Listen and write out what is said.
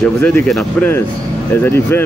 Je vous ai dit que na Prince ezali 20.